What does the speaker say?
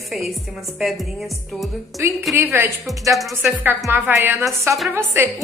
Fez, tem umas pedrinhas, tudo. O incrível é, tipo, que dá pra você ficar com uma Havaiana só pra você.